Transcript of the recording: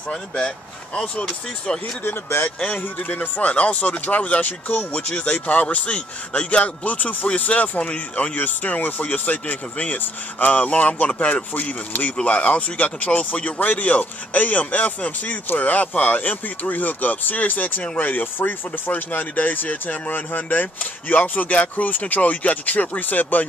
Front and back. Also, the seats are heated in the back and heated in the front. Also, the driver's actually cool, which is a power seat. Now, you got Bluetooth for your cell phone on your steering wheel for your safety and convenience. Lauren, I'm going to pat it before you even leave the lot. Also, you got control for your radio, AM, FM, CD player, iPod, MP3 hookup, Sirius XM radio, free for the first 90 days here at Tameron Hyundai. You also got cruise control. You got your trip reset button.